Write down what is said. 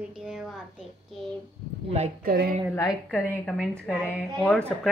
Video है वो आप देख के लाइक करें, कमेंट्स करें और सब्सक्राइब।